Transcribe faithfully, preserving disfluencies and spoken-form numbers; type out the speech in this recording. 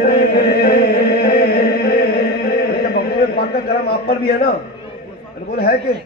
अच्छा, मखदूम पाक का करम आप पर भी है ना? मैंने बोले है कि।